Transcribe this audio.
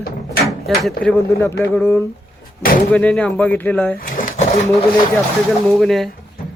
या शेतकरी बंधूंनी आपल्याकडून मोहगण्याने आंबा घेतलेला आहे. ही मोहगण्याची आफ्रिकन मोहगणी आहे.